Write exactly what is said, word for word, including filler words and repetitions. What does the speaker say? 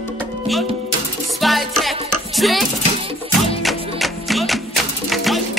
Spy Tech Trick.